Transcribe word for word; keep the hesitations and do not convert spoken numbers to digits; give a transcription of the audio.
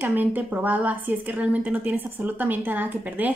Probado, así es que realmente no tienes absolutamente nada que perder.